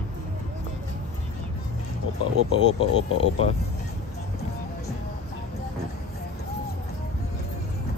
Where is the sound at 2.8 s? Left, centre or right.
Centre.